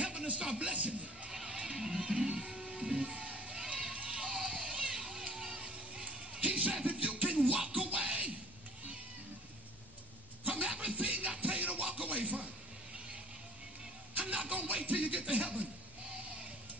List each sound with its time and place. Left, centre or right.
0.0 s a sound: right
1.3 s guitar: centre
2.6 s music: right
3.2 s crowd: right
3.5 s a sound: right
4.6 s children playing: right
5.4 s vehicle: right
6.4 s music: right
10.4 s chuckle: right
10.8 s music: right
12.1 s a sound: right
14.3 s music: right